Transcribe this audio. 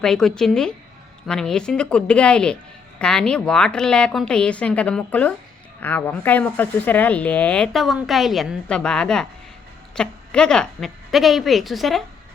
పైకి వచ్చింది. మనం వేసింది కొద్దిగా ఆయిలే, కానీ వాటర్ లేకుండా వేసాం కదా ముక్కలు. ఆ వంకాయ ముక్కలు చూసారా, లేత వంకాయలు ఎంత బాగా చక్కగా మెత్తగా అయిపోయాయి చూసారా.